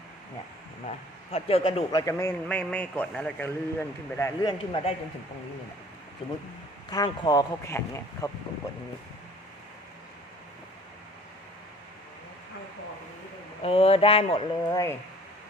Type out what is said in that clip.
เนี่ยเห็นไหมพอเจอกระดูกเราจะไม่กดนะเราจะเลื่อนขึ้นไปได้เลื่อนขึ้นมาได้จนถึงตรงนี้เลยนะสมมุติข้างคอเขาแข็งเนี่ยเขาก็กดอย่างนี้ ข้างคอตรงนี้เลย เออได้หมดเลย